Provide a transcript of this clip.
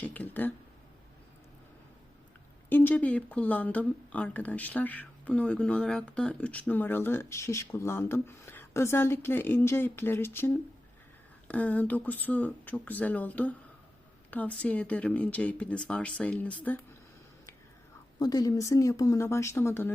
Şekilde. İnce bir ip kullandım arkadaşlar. Buna uygun olarak da 3 numaralı şiş kullandım. Özellikle ince ipler için dokusu çok güzel oldu. Tavsiye ederim ince ipiniz varsa elinizde. Modelimizin yapımına başlamadan